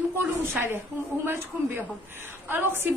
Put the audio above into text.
نقولوا واش عليه هما شكون بيهم. Alors si.